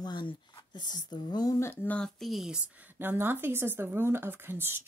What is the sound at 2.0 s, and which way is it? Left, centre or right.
Speech, centre.